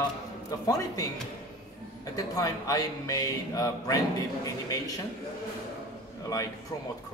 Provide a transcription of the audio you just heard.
The funny thing, at that time I made a branded animation, like promote.